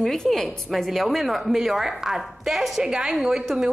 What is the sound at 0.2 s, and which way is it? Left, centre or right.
A woman's voice, centre.